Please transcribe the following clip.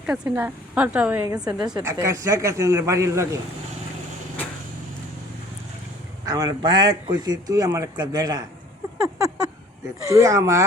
হাসিনা হটা হয়ে গেছে দেশের। একটা শেখ হাসিনার বাড়ির লগে আমার ভাই কইছে, তুই আমার একটা বেড়া, তুই আমার।